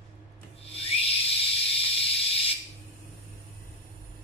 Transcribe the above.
(no speech)